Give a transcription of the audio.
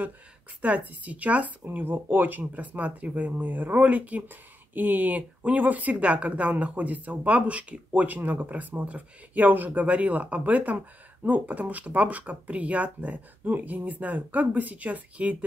Кстати, сейчас у него очень просматриваемые ролики. И у него всегда, когда он находится у бабушки, очень много просмотров. Я уже говорила об этом, ну, потому что бабушка приятная. Ну, я не знаю, как бы сейчас хейтеры.